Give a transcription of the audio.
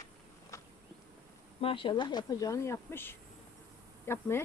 Maşallah yapacağını yapmış. Yapmaya.